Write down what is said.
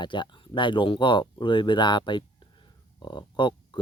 จะได้ลงก็เลยเวลาไป ก็เกื